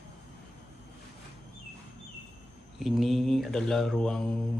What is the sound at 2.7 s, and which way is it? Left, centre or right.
Mantra, centre.